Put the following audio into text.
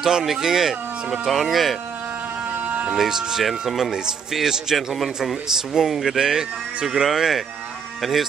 Semeton niki nggih, semeton nggih. And these gentlemen, these fierce gentlemen from Suwung Gede, sugra nggih. And here's